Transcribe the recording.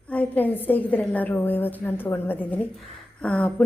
Hi friends, ಹೇಗಿದ್ದಾರೆ ಎಲ್ಲರೂ? ಇವತ್ತು ನಾನು ತೊಗೊಂಡು ಬಂದಿದ್ದೀನಿ.